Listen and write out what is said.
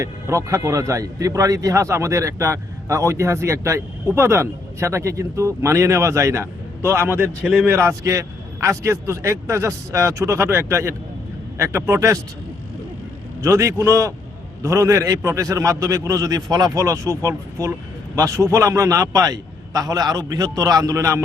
রক্ষা করা যায়। ত্রিপুরার ইতিহাস আমাদের একটা ঐতিহাসিক একটা উপাদান, সেটাকে কিন্তু মানিয়ে নেওয়া যায় না। তো আমাদের ছেলেমেয়েরা আজকে তো একটা জাস্ট ছোটোখাটো একটা প্রোটেস্ট, যদি কোনো ধরনের এই প্রোটেস্টের মাধ্যমে কোনো যদি ফলাফল, সুফল বা সুফল আমরা না পাই, তাহলে আরও বৃহত্তর আন্দোলনে আমরা।